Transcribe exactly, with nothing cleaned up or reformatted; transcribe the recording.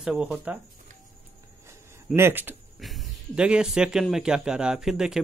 वो होता है। नेक्स्ट देखिए सेकंड में क्या कह रहा है, फिर देखिए।